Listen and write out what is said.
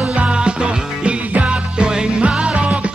Il gatto è in Marocco.